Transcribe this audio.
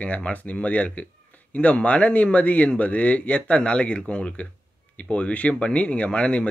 மனசு நிம்மதியாக இருக்குது. இந்த மன நிம்மதி என்பது எத்தனை நாளைக்கு இருக்கும் உங்களுக்கு? இப்போ ஒரு விஷயம் பண்ணி நீங்கள் மன நிம்மதி.